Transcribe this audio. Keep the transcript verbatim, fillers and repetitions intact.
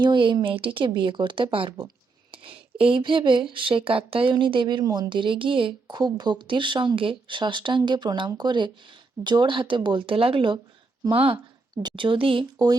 এই মেয়েটিকে বিয়ে করতে পারবো। এই ভেবে সে কাত্যায়নী দেবীর মন্দিরে গিয়ে খুব ভক্তির সঙ্গে সাষ্টাঙ্গে প্রণাম করে জোড় হাতে বলতে লাগলো, মা, যদি ওই।